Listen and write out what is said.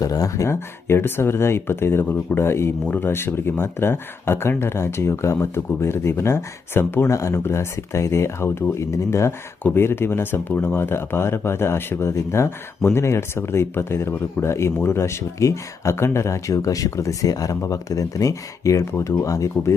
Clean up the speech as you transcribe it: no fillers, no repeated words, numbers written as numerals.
2025ರವರೆಗೂ ಕೂಡ ಈ ಮೂರು ರಾಶಿಯವರಿಗೆ ಮಾತ್ರ ಅಖಂಡ ರಾಜಯೋಗ ಮತ್ತು ಕುಬೇರ ದೇವನ ಸಂಪೂರ್ಣ ಅನುಗ್ರಹ ಸಿಗ್ತಾ ಇದೆ. ಹೌದು, ಇಂದಿನಿಂದ ಕುಬೇರ ದೇವನ ಸಂಪೂರ್ಣವಾದ ಅಪಾರವಾದ ಆಶೀರ್ವಾದದಿಂದ ಮುಂದಿನ 2025ರವರೆಗೂ ಕೂಡ ಈ ಮೂರು ರಾಶಿಯವರಿಗೆ ಅಖಂಡ ರಾಜಯೋಗ ಶುಕ್ರದಶೆ ಆರಂಭವಾಗ್ತದೆ ಅಂತಲೇ ಹೇಳ್ಬೋದು. ಹಾಗೆ ಕುಬೇರ.